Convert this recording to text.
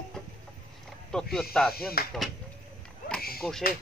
Roj twj tas thiab mus tom hluas nkauj seb.